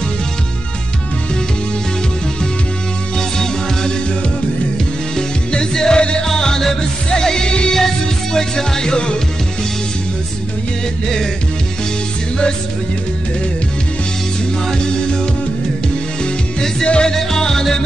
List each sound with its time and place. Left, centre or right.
3.2 s music: centre
5.1 s music: centre
14.7 s music: left
16.2 s music: left
17.1 s music: centre